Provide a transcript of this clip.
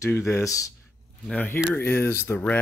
do this. Now here is the